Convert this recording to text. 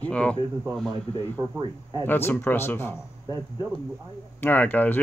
So that's impressive. Alright, guys.